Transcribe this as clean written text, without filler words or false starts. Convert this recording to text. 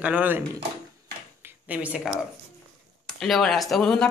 Calor de mi secador. Luego la segunda